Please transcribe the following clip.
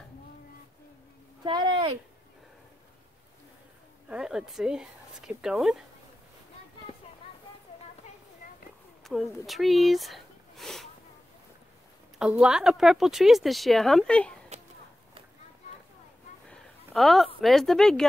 Teddy! All right, let's see. Let's keep going. There's the trees. A lot of purple trees this year, huh, May? Oh, there's the big guy.